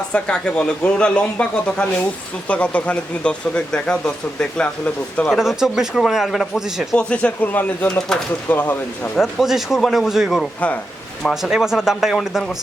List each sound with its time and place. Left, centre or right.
0.1 s speech: centre
5.3 s speech: centre
6.9 s speech: centre
7.9 s speech: centre
8.4 s speech: left
9.2 s speech: centre